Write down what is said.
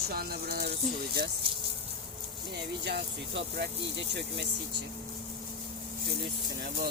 Şu anda buraları sulayacağız. Bir nevi can suyu, toprak iyice çökmesi için. Şöyle üstüne bol.